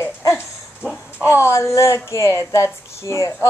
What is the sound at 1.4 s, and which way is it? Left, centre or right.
Speech, left.